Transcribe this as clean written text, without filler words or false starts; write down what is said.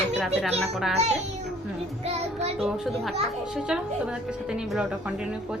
রাতে রান্না করা আছে। তো শুধু ভাতটা করছে। চলো তোমাদেরকে সাথে নিয়ে ব্লগটা কন্টিনিউ করছি।